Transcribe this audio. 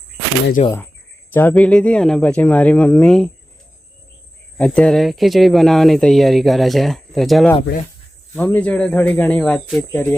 અને જો ચા પી લીધી અને પછી મારી મમ્મી અત્યારે ખીચડી બનાવવાની તૈયારી કરે છે. તો ચલો, આપણે મમ્મી જોડે થોડી ઘણી વાતચીત કરીએ.